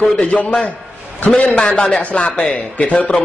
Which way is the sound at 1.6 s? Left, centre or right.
Left.